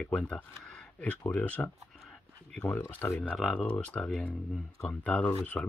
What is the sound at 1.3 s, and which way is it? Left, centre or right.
Speech, left.